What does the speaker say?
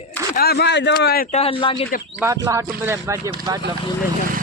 હા ભાઈ, જો ભાઈ, તહન લાગે છે બાટલા હાટું બધા બાજી બાટલા પી લે.